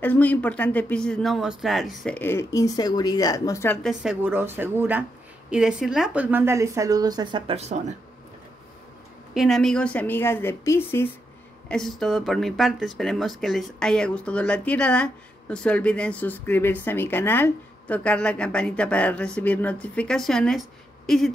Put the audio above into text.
Es muy importante, Piscis, no mostrar inseguridad, mostrarte seguro o segura y decirle, ah, pues mándale saludos a esa persona. Bien, amigos y amigas de Piscis, eso es todo por mi parte. Esperemos que les haya gustado la tirada. No se olviden suscribirse a mi canal, tocar la campanita para recibir notificaciones y si